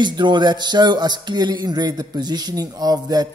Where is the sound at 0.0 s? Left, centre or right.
Right.